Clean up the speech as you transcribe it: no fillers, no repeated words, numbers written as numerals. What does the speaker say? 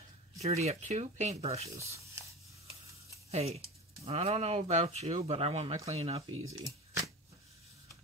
Dirty up two paintbrushes. Hey, I don't know about you, but I want my cleanup easy.